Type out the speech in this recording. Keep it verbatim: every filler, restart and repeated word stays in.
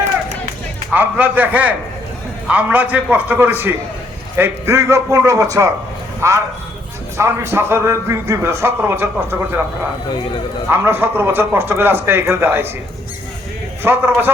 আমরা দেখেন, আমরা যে কষ্ট করেছি এই দীর্ঘ পনেরো বছর আর শ্রমিক শাসনের দুই দুই বছর, সতেরো বছর কষ্ট করছেন আপনারা। আমরা সতেরো বছর কষ্ট করে আজকে এখানে দাঁড়াইছি। সতেরো বছর।